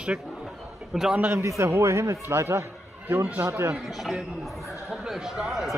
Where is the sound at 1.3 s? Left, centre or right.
Right.